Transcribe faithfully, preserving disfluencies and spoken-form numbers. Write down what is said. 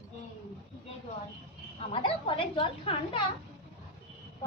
যে ফ্রিজে জল, আমাদের কলের জল ঠান্ডা।